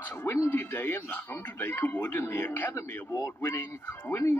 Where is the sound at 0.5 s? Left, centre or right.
Left.